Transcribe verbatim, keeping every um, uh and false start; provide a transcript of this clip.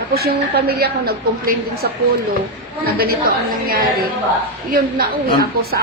Tapos yung pamilya ko nag-complain din sa Polo na ganito ang nangyari. Yun, nauwi ako sa